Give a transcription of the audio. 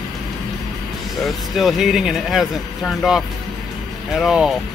So it's still heating and it hasn't turned off at all.